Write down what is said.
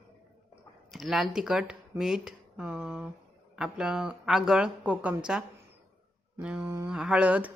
लाल तिखट, मीठ, आपलं आगळ कोकमचा, हळद.